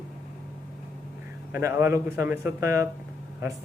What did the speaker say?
અને આવા લોકો સામે સતત.